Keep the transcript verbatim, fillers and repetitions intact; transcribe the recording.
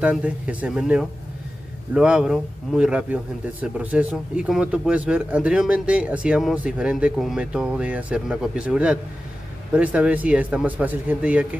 G S M Neo. Lo abro muy rápido, gente, este proceso. Y como tú puedes ver, anteriormente hacíamos diferente con un método de hacer una copia de seguridad, pero esta vez sí ya está más fácil, gente, ya que